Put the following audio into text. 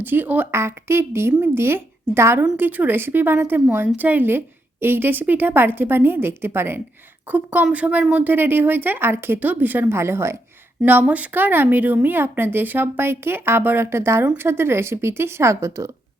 সুজি ও একটি ডিম দিয়ে দারুণ কিছু রেসিপি বানাতে মন চাইলে এই রেসিপিটা বাড়িতে বানিয়ে দেখতে পারেন। খুব কম সময়ের মধ্যে রেডি হয়ে যায় আর খেতেও ভীষণ ভালো হয়। নমস্কার, আমি রুমি, আপনাদের সবাইকে আবার একটা দারুণ স্বাদের রেসিপিতে স্বাগত।